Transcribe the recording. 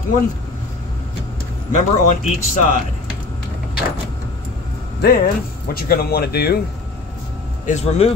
One member on each side. Then what you're going to want to do is remove